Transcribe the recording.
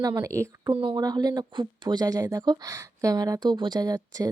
না মানে একটু নোংরা হলে না খুব বোঝা যায়, দেখো ক্যামেরাতেও বোঝা যাচ্ছে।